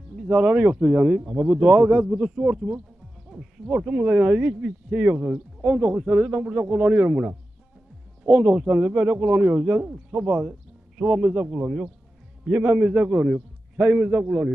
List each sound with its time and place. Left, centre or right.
0.3 s speech: right
3.3 s owl: centre
3.6 s speech: centre